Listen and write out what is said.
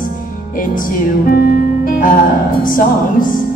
Into songs.